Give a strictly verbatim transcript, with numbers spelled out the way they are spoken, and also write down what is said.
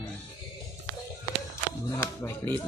ดูนะครับรอยกรีด